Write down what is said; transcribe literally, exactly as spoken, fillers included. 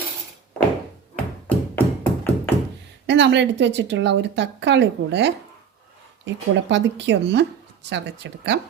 ഇനി നമ്മൾ എടുത്തു വെച്ചിട്ടുള്ള ഒരു തക്കാളി കൂടെ ഈ കൂടെ പതുക്കെ ഒന്ന് ചതച്ചെടുക്കാം.